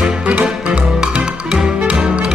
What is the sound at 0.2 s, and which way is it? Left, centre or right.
Music, right.